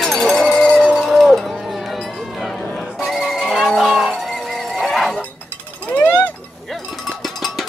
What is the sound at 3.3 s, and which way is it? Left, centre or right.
Music, centre.